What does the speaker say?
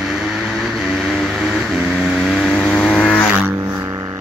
(no speech)